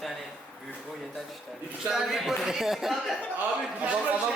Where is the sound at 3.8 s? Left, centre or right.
Right.